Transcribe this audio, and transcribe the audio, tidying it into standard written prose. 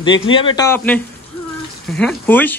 देख लिया बेटा आपने? खुश?